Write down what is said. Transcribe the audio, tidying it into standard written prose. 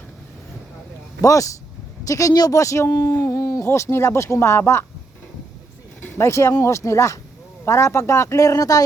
Boss, checkin nyo boss yung hose nila boss kung mahaba. Maiksi ang hose nila. Para pagka clear na tayo.